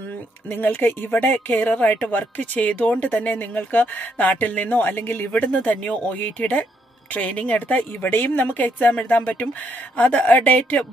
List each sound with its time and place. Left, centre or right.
0.8 s speech: left
5.3 s speech: left
8.1 s speech: left